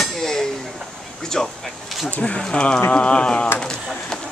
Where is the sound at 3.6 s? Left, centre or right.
Centre.